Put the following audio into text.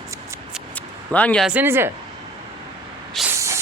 Lan gelsenize.